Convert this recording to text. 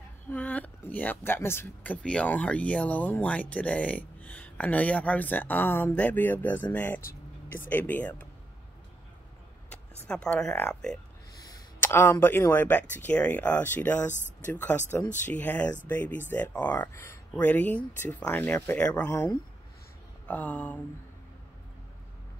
Yep, got Miss Kafia on her yellow and white today. I know y'all probably said, that bib doesn't match. It's a bib. It's not part of her outfit. But anyway, back to Carrie. She does do customs. She has babies that are ready to find their forever home.